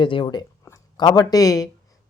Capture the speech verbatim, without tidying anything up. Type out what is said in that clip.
దేవుడే. కాబట్టి.